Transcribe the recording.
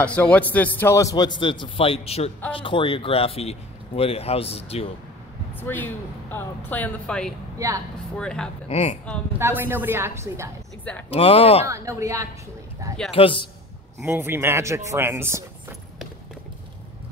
So what's this? Tell us what's the fight choreography. How's it do? It's where you plan the fight. Yeah. Before it happens. That way nobody actually dies. Exactly. Oh. Not, nobody actually dies. Yeah. Because movie magic, friends.